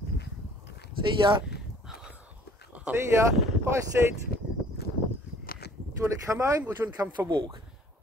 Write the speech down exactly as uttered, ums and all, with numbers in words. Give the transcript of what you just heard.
See ya. See ya. Bye, Sid. Do you want to come home or do you want to come for a walk?